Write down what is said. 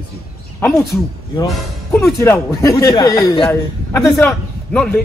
An b'u ci o. Yɔrɔ. K'olu cira o. U cira. An tɛ siran. Non.